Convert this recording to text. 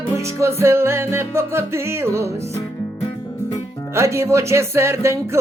Яблучко зелене покотилось, а дівоче серденько.